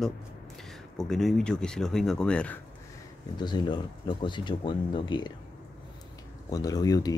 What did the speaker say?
Porque no hay bicho que se los venga a comer. Entonces los cosecho cuando quiero, cuando los voy a utilizar.